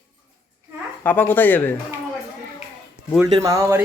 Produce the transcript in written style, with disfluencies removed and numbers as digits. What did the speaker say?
পাপা কোথায় যাবে? বুলটির মামা বাড়ি।